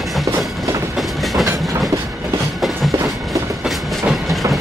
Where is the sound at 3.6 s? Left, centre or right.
Centre.